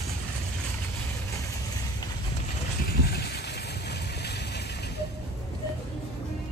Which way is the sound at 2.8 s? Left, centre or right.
Left.